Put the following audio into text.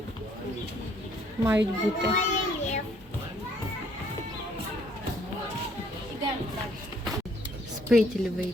Мають бути. Спить львиця.